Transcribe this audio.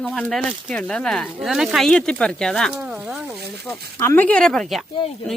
മണ്ടയിലൊക്കെ ഉണ്ട് അല്ലേ? ഇതെല്ലാം കൈയെത്തി പറിക്കാം. അതാ അതാണ് എളുപ്പം. അമ്മയ്ക്ക് വരെ പറിക്കാം.